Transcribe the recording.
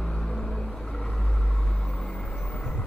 (no speech)